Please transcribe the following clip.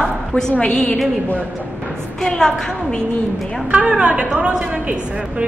보시면 이 이름이 뭐였죠? 스텔라 캉 미니인데요. 파르르하게 떨어지는 게 있어요.